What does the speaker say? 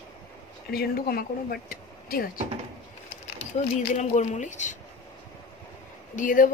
এর জন্য একটু ক্ষমা করো, বাট ঠিক আছে। তো দিয়ে দিলাম গোলমরিচ, দিয়ে দেবো।